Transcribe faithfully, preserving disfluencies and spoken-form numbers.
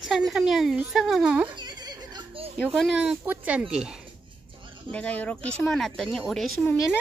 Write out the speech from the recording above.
하면서 요거는 꽃잔디. 내가 요렇게 심어놨더니 올해 심으면은.